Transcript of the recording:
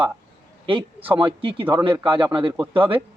এই সময় কি কি ধরনের কাজ আপনাদের করতে হবে।